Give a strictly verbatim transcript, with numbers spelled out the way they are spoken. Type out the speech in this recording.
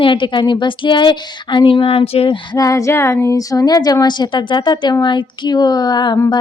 या ठिकाणी बसली आहे. आणि मग आमचे राजा आणि सोन्या जेव्हा शेतात जातात तेव्हा इतकी आंबा.